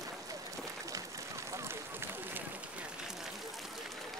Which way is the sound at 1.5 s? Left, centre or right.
Right.